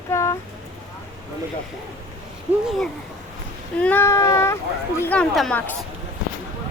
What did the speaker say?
Nie. Na Gigantamax.